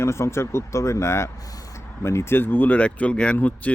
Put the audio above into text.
সংসার করতে হবে না, মানে ইতিহাস ভূগোলের অ্যাকচুয়াল জ্ঞান হচ্ছে।